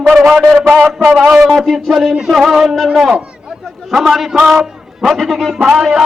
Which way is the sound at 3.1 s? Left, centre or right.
Right.